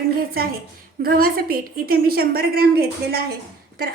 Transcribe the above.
घ्यायचं आहे. गव्हाचं पीठ इथे मी 100 ग्रॅम घेतलेलं आहे. तर.